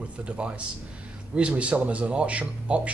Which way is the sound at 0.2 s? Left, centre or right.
Centre.